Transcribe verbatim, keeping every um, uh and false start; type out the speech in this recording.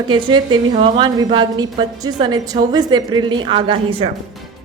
શકે છે તેવી હવામાન વિભાગની પચીસ અને છવ્વીસ એપ્રિલની આગાહી છે.